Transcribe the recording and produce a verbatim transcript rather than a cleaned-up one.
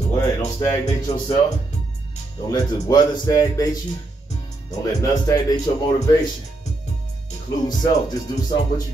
Well, don't stagnate yourself. Don't let the weather stagnate you. Don't let nothing stagnate your motivation, including self. Just do something what you